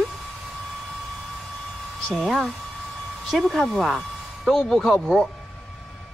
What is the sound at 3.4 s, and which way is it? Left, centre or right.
Speech, centre.